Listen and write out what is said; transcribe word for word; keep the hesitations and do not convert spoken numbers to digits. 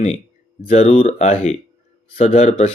जरूर आहे. सदर.